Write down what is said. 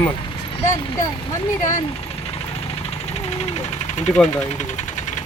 Done done mummy run. ఇంటికి వందా ఇంటికి.